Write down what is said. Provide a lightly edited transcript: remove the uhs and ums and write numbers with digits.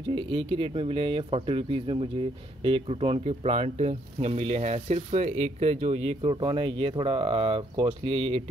मुझे एक ही रेट में मिले हैं, ये 40 रुपीज़ में मुझे ये क्रोटॉन के प्लांट मिले हैं। सिर्फ एक जो ये क्रोटॉन है ये थोड़ा कॉस्टली है, ये 80